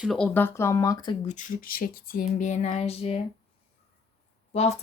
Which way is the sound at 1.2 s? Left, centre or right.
Left.